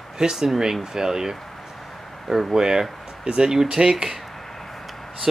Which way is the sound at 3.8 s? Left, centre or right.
Right.